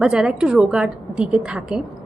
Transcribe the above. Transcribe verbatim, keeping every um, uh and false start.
বা যারা একটু রোগার দিকে থাকে।